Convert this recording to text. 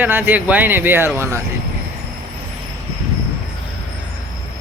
નાથી એક ભાઈને બેહારવાના છે.